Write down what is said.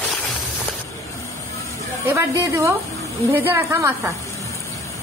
এবার দিয়ে দেব ভেজে রাখা মাথা।